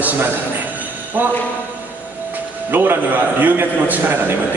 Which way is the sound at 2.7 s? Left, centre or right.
Right.